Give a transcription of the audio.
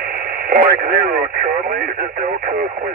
Mike 0, Charlie Delta.